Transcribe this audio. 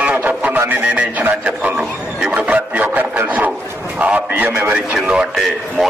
చెప్పుకున్నా అన్ని నేనే ఇచ్చిన అని చెప్పుకున్నారు. ఇప్పుడు ప్రతి ఒక్కరు తెలుసు ఆ బియ్యం ఎవరిచ్చిందో అంటే.